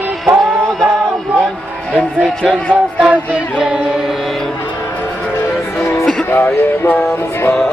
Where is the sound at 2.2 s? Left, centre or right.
Centre.